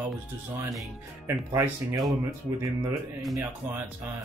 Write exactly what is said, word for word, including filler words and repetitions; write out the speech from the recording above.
I was designing and placing elements within the in our client's home.